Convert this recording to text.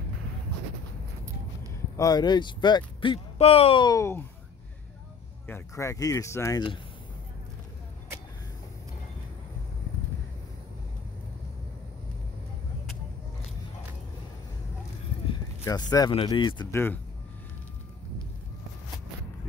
All right, HVAC people. Got a crack heat exchanger. Got 7 of these to do.